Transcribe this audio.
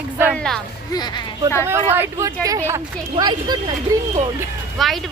করলাম। প্রথমে হোয়াইট বোর্ডকে, হোয়াইট বোর্ড না, green board. White.